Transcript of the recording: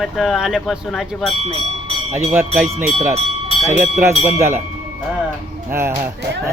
तर आल्यापासून अजिबात नाही. अजिबात काहीच नाही त्रास, सगळ्यात त्रास बंद झाला. हा. हा हा.